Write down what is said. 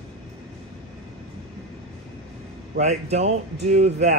Right? Don't do that.